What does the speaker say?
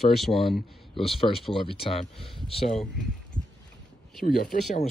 First one, it was first pull every time. So here we go. First thing I want